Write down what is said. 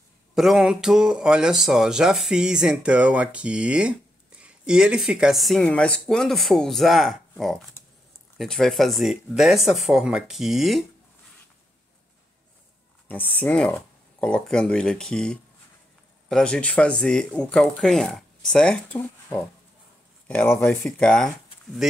Pronto, olha só, já fiz então aqui. E ele fica assim, mas quando for usar, ó, a gente vai fazer dessa forma aqui. Assim, ó, colocando ele aqui, pra gente fazer o calcanhar, certo? Ó, ela vai ficar